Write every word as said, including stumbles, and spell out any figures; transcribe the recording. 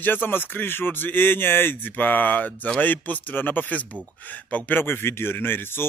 Ndichaisa mascreenshots enyaya idzi dzavaipostirana paFacebook pakupera kwevhidhiyo rino iri. So.